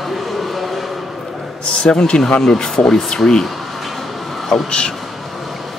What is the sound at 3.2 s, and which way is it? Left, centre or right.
Speech, centre.